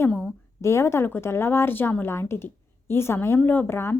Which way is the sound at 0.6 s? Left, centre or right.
Left.